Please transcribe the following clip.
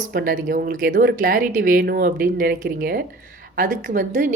பண்ணாதீங்க. உங்களுக்கு ஏதோ ஒரு கிளாரிட்டி வேணும் அப்படின்னு நினைக்கிறீங்க, அதுக்கு வந்து.